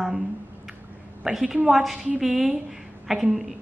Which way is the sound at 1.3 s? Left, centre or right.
Right.